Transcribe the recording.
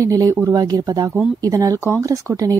நிலை உருவாகியிருப்பதாகவும் இதனால் காங்கிரஸ் கூட்டணி.